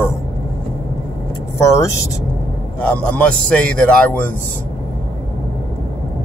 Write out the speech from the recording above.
First, I must say that I was